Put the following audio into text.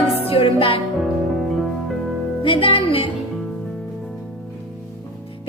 İstiyorum ben. Neden mi?